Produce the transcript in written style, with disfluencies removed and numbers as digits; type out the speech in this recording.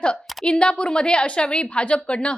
इंदापूरमध्ये अशा वेळी भाजपकडनं.